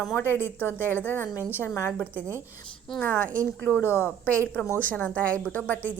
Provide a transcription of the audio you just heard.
Promoted ಇತ್ತು ಅಂತ ಹೇಳಿದ್ರೆ ನಾನು ಮೆನ್ಷನ್ ಮಾಡಿಬಿಡ್ತೀನಿ, include paid promotion ಅಂತ ಹೇಳ್ಬಿಟ್ಟು. ಬಟ್ ಇದು.